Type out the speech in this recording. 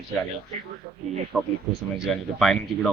కానీ, ఈ పబ్లిక్ కోసమే కానీ, పైనుంచి కూడా.